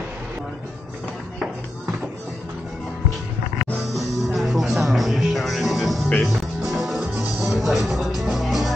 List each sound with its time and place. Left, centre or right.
3.7 s music: centre